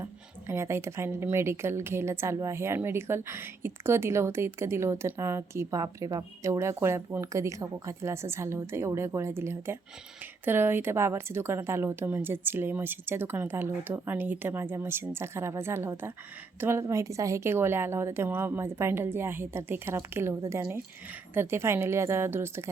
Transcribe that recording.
आणि आता इथं फायनली मेडिकल घ्यायला चालू आहे. आणि मेडिकल इतकं दिलं होतं, इतकं दिलं होतं ना की बाप रे बाप, एवढ्या गोळ्या बघून कधी काकू खातील असं झालं होतं, एवढ्या गोळ्या दिल्या होत्या. तर इथं बाबाच्या दुकानात आलो होतो, म्हणजेच शिलाई मशीनच्या दुकानात आलो होतो. आणि इथं माझ्या मशीनचा खराबा झाला होता. तुम्हाला तर माहितीच आहे की गोळ्या आला होता तेव्हा माझं पॅन्डल जे आहे तर ते खराब केलं होतं त्याने. तर ते फायनली आता दुरुस्त.